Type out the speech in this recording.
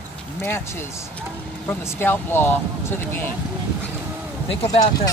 Matches from the Scout law to the game. Think about the